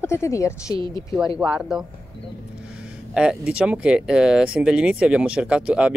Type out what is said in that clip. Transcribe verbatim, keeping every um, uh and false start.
Potete dirci di più a riguardo? Eh, diciamo che eh, sin dagli inizi abbiamo cercato, abbiamo